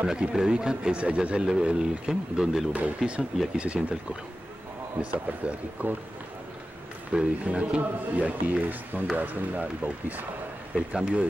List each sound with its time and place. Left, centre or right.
0.0 s speech: centre
3.5 s a man's voice: centre
4.9 s a man's voice: right
7.1 s a man's voice: centre
10.7 s speech: centre